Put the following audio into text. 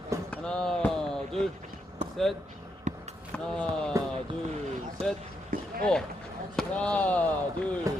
하나, 둘, 셋. 하나, 둘, 셋. 하나, 둘.